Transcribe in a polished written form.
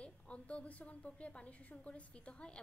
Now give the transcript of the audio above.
অন্তঃঅভিস্রবণ প্রক্রিয়া পানি শোষণ করে স্ফীত হয়।